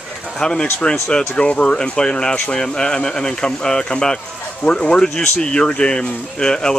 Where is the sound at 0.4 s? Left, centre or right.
Centre.